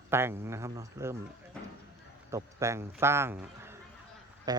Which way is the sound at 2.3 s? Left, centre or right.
Centre.